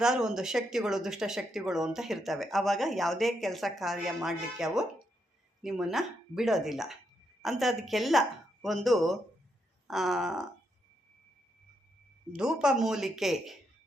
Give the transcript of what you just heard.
ಯಾವ್ದಾದ್ರು ಒಂದು ಶಕ್ತಿಗಳು, ದುಷ್ಟಶಕ್ತಿಗಳು ಅಂತ ಇರ್ತವೆ. ಆವಾಗ ಯಾವುದೇ ಕೆಲಸ ಕಾರ್ಯ ಮಾಡಲಿಕ್ಕೆ ಅವು ನಿಮ್ಮನ್ನು ಬಿಡೋದಿಲ್ಲ. ಅಂಥದಕ್ಕೆಲ್ಲ ಒಂದು ಧೂಪ ಮೂಲಿಕೆ.